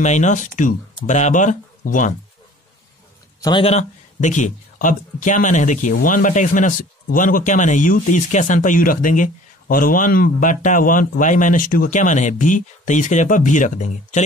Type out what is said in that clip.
Minus 2 बराबर 1। समझ गए ना। देखिए अब क्या माने है, देखिए 1 बटा x minus 1 को क्या माने है u, तो इसके स्थान पर u रख देंगे, और 1 बटा 1 y minus 2 को क्या माने है v, तो इसके जगह पर v रख देंगे। चलिए।